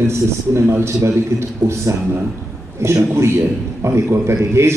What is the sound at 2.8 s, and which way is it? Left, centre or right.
A man's voice, right.